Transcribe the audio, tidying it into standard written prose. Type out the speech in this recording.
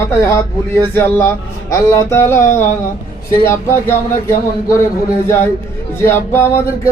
মাথায় হাত বুলিয়েছে আল্লাহ। আল্লাহ তাআলা সেই আব্বাকে আমরা কেমন করে ভুলে যাই, যে আব্বা আমাদেরকে।